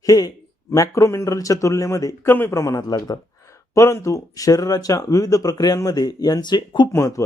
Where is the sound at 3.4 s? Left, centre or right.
Left.